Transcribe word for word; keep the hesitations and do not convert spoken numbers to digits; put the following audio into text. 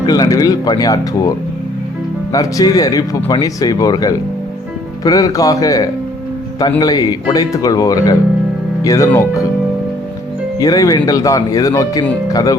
மக்கள் நடுவில் பணியாற்றுவோர், நற்செய்தி அறிவிப்பு பணி செய்பவர்கள், பிறருக்காக தங்களை உடைத்துக் கொள்பவர்கள். எதிர்நோக்கு. இறைவேண்டல் தான் எதிர்நோக்கின் கதவு.